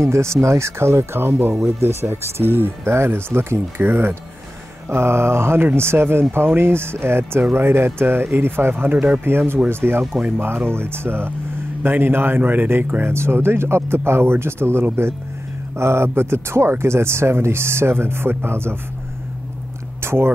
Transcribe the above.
This nice color combo with this XT, that is looking good. 107 ponies at right at 8,500 RPMs, whereas the outgoing model, it's 99 right at 8 grand. So they upped the power just a little bit, but the torque is at 77 foot-pounds of torque.